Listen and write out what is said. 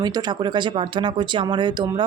আমি তো ঠাকুরের কাছে প্রার্থনা করছি, আমার হয়ে তোমরাও।